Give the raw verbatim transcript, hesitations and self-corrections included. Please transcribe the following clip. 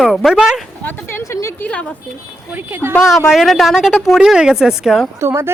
Bye bye. অত tension নিয়ে কি লাভ আছে পরীক্ষা? বাবা, এরা ডানা কাটা পরি হয়ে গেছে আজকে তোমাদের।